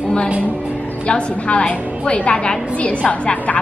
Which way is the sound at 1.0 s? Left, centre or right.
Left.